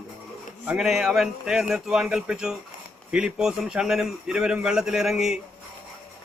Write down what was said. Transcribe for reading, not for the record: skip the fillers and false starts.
അങ്ങനെ അവൻ തേർ നിർത്തുവാൻ കൽപ്പിച്ചു. ഫിലിപ്പോസും ഷണ്ഡനും ഇരുവരും വെള്ളത്തിലിറങ്ങി.